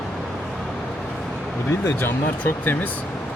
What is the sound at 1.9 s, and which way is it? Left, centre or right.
Speech, left.